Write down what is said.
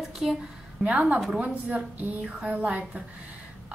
Румяна, бронзер и хайлайтер.